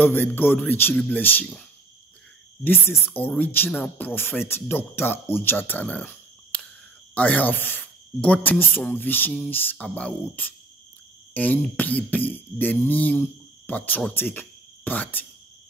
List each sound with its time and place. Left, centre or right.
0.0 s speech: left
2.6 s speech: left
7.2 s speech: left
9.8 s speech: centre